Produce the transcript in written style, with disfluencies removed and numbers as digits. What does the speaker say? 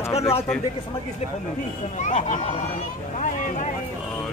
आप देखिए। और।